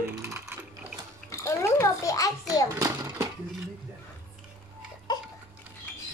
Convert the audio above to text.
Ini ngopi es krim.